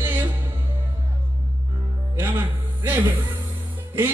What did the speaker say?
Yeah, man. Level.